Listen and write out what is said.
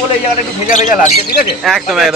বলে এই জায়গাটা একটু ভেজা ভেজা লাগছে, ঠিক আছে? একদম।